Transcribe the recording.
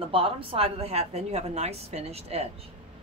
The bottom side of the hat, then you have a nice finished edge.